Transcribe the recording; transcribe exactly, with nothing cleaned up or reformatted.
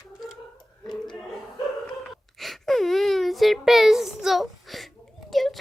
음, 실패했어.